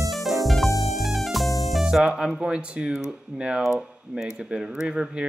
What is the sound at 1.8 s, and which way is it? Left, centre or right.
Speech, centre.